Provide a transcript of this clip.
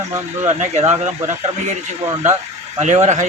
മുമ്പ് തന്നെ ഗതാഗതം പുനഃക്രമീകരിച്ചുകൊണ്ട് മലയോര.